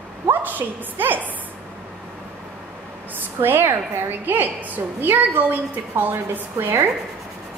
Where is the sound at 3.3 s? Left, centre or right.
Right.